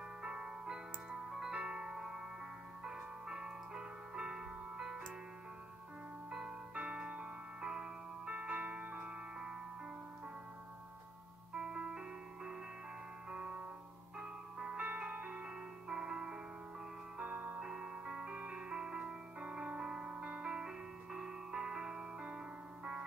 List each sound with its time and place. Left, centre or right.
0.2 s music: centre
6.3 s music: centre
11.5 s music: centre
13.3 s music: right
14.9 s music: right
15.9 s music: centre